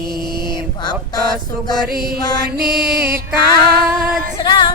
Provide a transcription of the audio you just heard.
ભક્ત સુગરીવને કાજ.